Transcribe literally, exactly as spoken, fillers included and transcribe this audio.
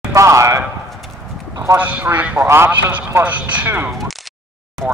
Five, plus three for options, plus two.